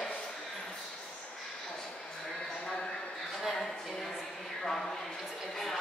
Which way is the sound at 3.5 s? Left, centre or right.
Centre.